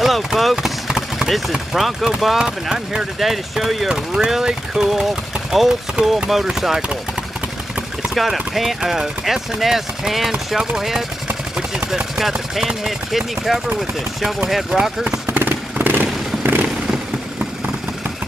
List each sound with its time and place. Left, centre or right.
0.0 s speech: centre
0.8 s a sound: centre
1.5 s speech: centre
2.3 s speech: centre
3.2 s speech: centre
8.1 s speech: centre
15.3 s vehicle: right